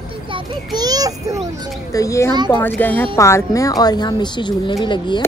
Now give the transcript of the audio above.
तो ये हम पहुंच गए हैं पार्क में और यहाँ मिशी झूलने भी लगी है।